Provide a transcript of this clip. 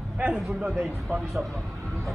Fè nou bulldozer isi, coffee shop la.